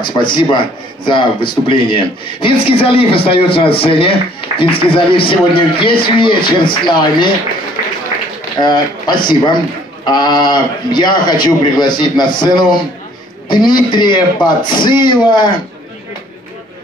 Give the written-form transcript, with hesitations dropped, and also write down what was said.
Спасибо за выступление. Финский залив остается на сцене. Финский залив сегодня весь вечер с нами. Спасибо. А я хочу пригласить на сцену Дмитрия Бациева.